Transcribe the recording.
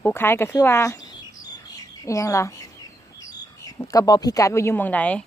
ปลูกขายก็คือว่า อิหยังล่ะ ก็บอกพิกัดว่าอยู่หม่องใด